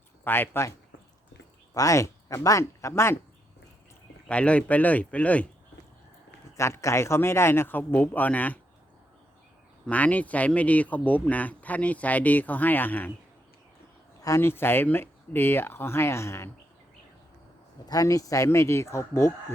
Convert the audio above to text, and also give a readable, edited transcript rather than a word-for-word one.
ไปไป ไปกลับบ้านกลับบ้าน ไปเลยไปเลยไปเลย กัดไก่เขาไม่ได้นะเขาบุบเอานะ หมานิสัยไม่ดีเขาบุบนะถ้านิสัยดีเขาให้อาหาร ถ้านิสัยไม่ดีเขาให้อาหาร ถ้านิสัยไม่ดีเขาบุบ